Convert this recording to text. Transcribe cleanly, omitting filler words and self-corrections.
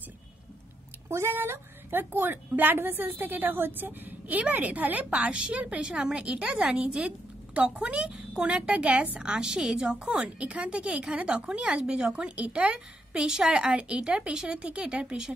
বোঝা গেল? এবার ব্লাড ভেসেলস থেকে এটা হচ্ছে। এবারে তাহলে পার্শিয়াল প্রেশার, আমরা এটা জানি যে তখনই কোন একটা গ্যাস আসে যখন এখান থেকে এখানে, তখনই আসবে যখন এটার প্রেশার আর এটার প্রেশারের থেকে এটার প্রেশার।